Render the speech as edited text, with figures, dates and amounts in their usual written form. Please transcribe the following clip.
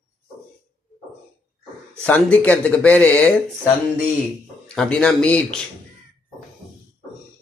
சந்திக்கிறதுக்கு பேரு சந்தி அப்படின்னா மீட்.